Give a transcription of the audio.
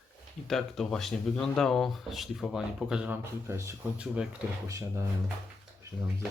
I tak to właśnie wyglądało szlifowanie. Pokażę Wam kilka jeszcze końcówek, które posiadałem. Posiadam.